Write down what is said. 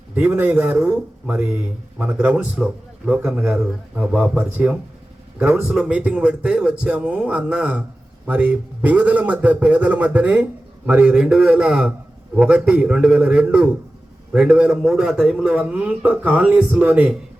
దీవెనయ్య గారు మరి మన గ్రౌండ్స్లో లోకన్న గారు నాకు బాగా పరిచయం. గ్రౌండ్స్లో మీటింగ్ పెడితే వచ్చాము. అన్న మరి బీదల మధ్య పేదల మధ్యనే మరి 2001, 2002, 2003 ఆ టైంలో అంతా కాలనీస్లోనే.